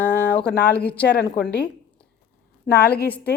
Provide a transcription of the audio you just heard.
ఒక 4 ఇచ్చారనుకోండి, 4 ఇస్తే.